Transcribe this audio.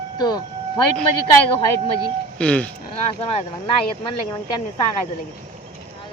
तो व्हाईट म्हणजे काय ग, व्हाईट म्हणजे? असं म्हणायचं. मग नाही येत म्हणलं की मग त्यांनी सांगायचं लगेच.